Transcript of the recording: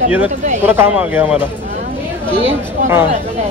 ये पूरा काम आ गया हमारा। हाँ।